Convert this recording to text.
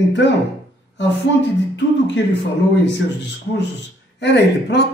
Então, a fonte de tudo o que ele falou em seus discursos era ele próprio?